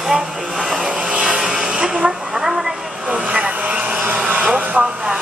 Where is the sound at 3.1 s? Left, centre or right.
Right.